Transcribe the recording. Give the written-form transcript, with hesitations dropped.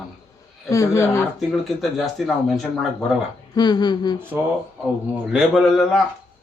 ಯಾಕಂದರೆ 6 ತಿಂಗಳಕ್ಕಿಂತ ಜಾಸ್ತಿ ನಾವು ಮೆನ್ಷನ್ ಮಾಡಕ್ಕೆ ಬರಲ್ಲ. ಹ್ಮ್ ಹ್ಮ್ ಹ್ಮ್ ಸೊ ಲೇಬಲಲ್ಲೆಲ್ಲ.